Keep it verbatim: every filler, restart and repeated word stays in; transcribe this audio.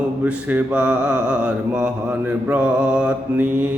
সেবার মহান ব্রত নিয়ে।